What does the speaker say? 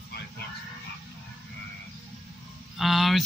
$5 for a hot dog. I was